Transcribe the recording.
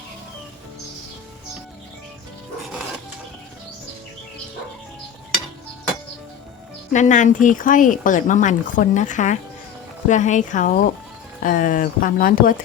นานๆทีค่อยเปิดมาหมั่นคนนะคะ เพื่อให้เขา ความร้อนทั่ว